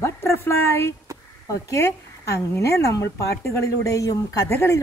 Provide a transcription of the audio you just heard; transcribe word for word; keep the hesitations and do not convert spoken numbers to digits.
Butterfly. Okay, അങ്ങനെ നമ്മൾ പാട്ടുകളിലൂടെയും കഥകളിലൂടെയും.